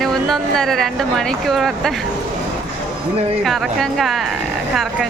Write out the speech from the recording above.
1.5-2 മണിക്കൂറത്തെ കറക്കം.